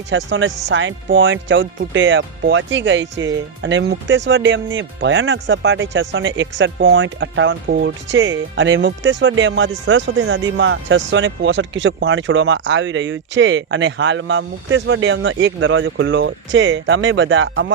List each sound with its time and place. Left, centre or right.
0.1 s speech: right